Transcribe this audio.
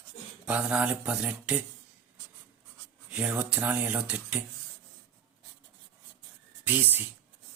14 18 74 78 PC.